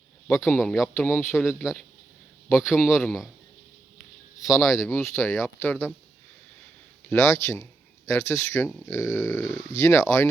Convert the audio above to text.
Bakımlarımı yaptırmamı söylediler. Bakımlarımı sanayide bir ustaya yaptırdım. Lakin ertesi gün yine aynı.